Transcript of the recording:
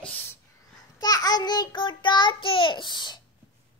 That.